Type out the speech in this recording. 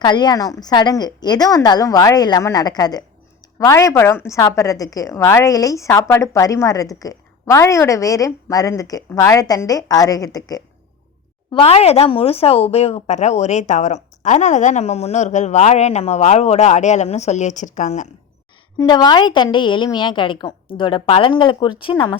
கல்யாணம், சடங்கு எது வந்தாலும் வாழை இல்லாமல் நடக்காது. வாழைப்பழம் சாப்பிட்றதுக்கு, வாழை இலை சாப்பாடு பரிமாறுறதுக்கு, வாழையோட வேறு மருந்துக்கு, வாழைத்தண்டு ஆரோக்கியத்துக்கு. வாழை தான் முழுசாக உபயோகப்படுற ஒரே தாவரம். அதனால தான் நம்ம முன்னோர்கள் வாழை நம்ம வாழ்வோட அடையாளம்னு சொல்லி வச்சுருக்காங்க. இந்த வாழைத்தண்டு எளிமையாக கிடைக்கும். இதோட பலன்களை குறித்து நம்ம